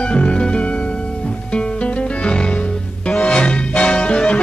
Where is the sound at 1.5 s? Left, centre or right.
Left.